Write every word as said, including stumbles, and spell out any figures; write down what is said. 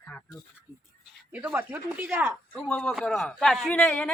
ખાટલો તૂટી ગયો. એ તો બધું તૂટી જા. શું બોલ બોલ કરો? કશું નહીં, એને.